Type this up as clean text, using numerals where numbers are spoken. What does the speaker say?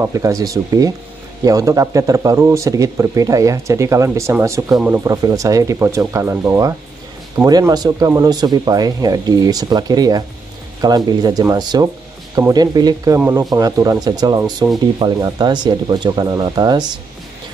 Aplikasi Shopee. Ya, untuk update terbaru sedikit berbeda ya. Jadi kalian bisa masuk ke menu profil saya di pojok kanan bawah. Kemudian masuk ke menu ShopeePay ya di sebelah kiri ya. Kalian pilih saja masuk. Kemudian pilih ke menu pengaturan saja langsung di paling atas ya, di pojok kanan atas.